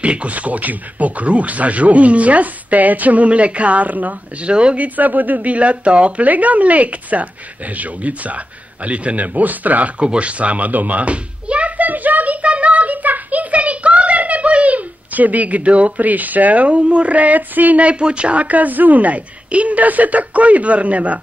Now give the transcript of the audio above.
Peku skočim po kruh za Žogico. In jaz tečem v mlekarno. Žogica bo dobila toplega mlekca. Žogica, ali te ne bo strah, ko boš sama doma? Jaz sem Žogica Nogica in se nikogar ne bojim. Če bi kdo prišel, mu reci, naj počaka zunaj in da se takoj vrneva.